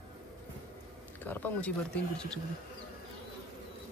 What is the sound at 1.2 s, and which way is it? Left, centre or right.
Speech, centre.